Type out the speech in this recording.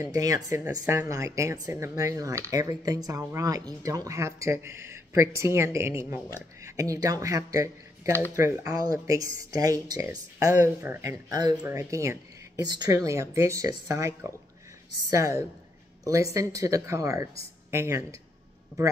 Dance in the sunlight, dance in the moonlight. Everything's all right. You don't have to pretend anymore. And you don't have to go through all of these stages over and over again. It's truly a vicious cycle. So listen to the cards and